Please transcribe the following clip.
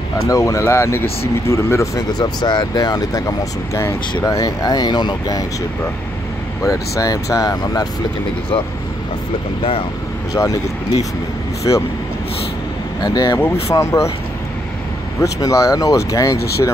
I know when a lot of niggas see me do the middle fingers upside down, they think I'm on some gang shit. I ain't on no gang shit, bro. But at the same time, I'm not flicking niggas up. I flick them down. Cause y'all niggas beneath me. You feel me? And then where we from, bro? Richmond, like, I know it's gangs and shit in